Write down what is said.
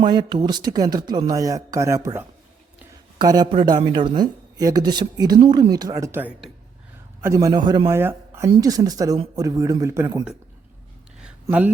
Tourist കേന്ദ്രത്തിലൊന്നായ Karapuzha ഡാമിന്റെ അവിടുന്ന് ഏകദേശം 200 മീറ്റർ അടുത്തായിട്ട് അതിമനോഹരമായ 5 സെൻറ്റ് സ്ഥലവും ഒരു വീടും വിൽപ്പനക്കുണ്ട്. നല്ല